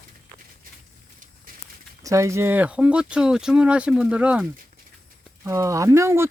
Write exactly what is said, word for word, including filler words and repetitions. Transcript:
자, 이제 홍고추 주문하신 분들은 어, 안 매운 고추.